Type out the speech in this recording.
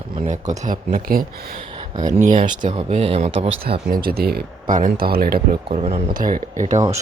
মানে এক কথায় আপনাকে নিয়ে আসতে হবে। এমত অবস্থায় আপনি যদি পারেন তাহলে এটা প্রয়োগ করবেন, অন্যথায় এটা।